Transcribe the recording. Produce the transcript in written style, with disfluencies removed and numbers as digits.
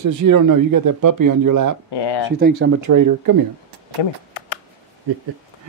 Says, you don't know, you got that puppy on your lap. Yeah. She thinks I'm a traitor. Come here. Come here.